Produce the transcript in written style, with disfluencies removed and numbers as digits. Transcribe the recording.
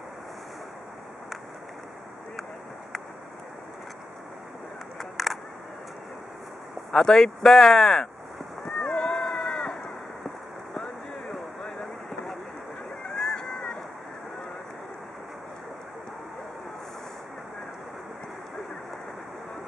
あと1分。